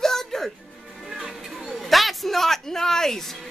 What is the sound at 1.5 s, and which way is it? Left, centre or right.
A man's voice, centre.